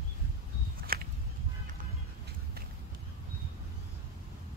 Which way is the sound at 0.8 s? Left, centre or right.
Right.